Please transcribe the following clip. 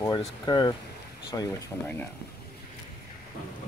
For this curve, I'll show you which one right now.